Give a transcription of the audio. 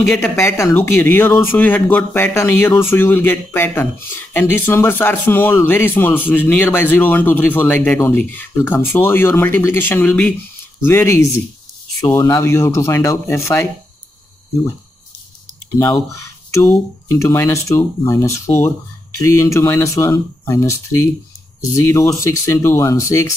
Get a pattern. Look here, here also you had got pattern, here also you will get pattern, and these numbers are small, very small, nearby 0 1 2 3 4, like that only will come. So your multiplication will be very easy. So now you have to find out Fi U. Now 2 into minus 2 minus 4, 3 into minus 1 minus 3, 0, 6 into 1 6.